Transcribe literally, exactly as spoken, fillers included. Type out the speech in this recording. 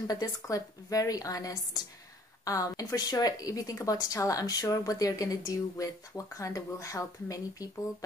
But this clip, very honest. Um, and for sure, if you think about T'Challa, I'm sure what they're gonna do with Wakanda will help many people. But